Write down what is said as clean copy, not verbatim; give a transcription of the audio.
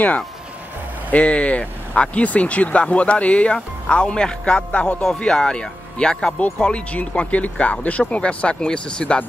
Aqui sentido da Rua da Areia ao mercado da rodoviária e acabou colidindo com aquele carro. Deixa eu conversar com esse cidadão.